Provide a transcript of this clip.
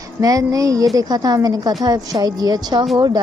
मैंने ये देखा था, मैंने कहा था शायद ये अच्छा हो।